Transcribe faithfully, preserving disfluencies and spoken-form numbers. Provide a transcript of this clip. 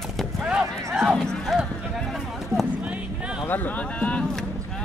A darlo todo.